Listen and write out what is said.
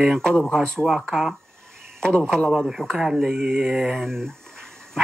Qodobkaasi waa kaa. Qodobka labaad wuxuu ka hadlayay.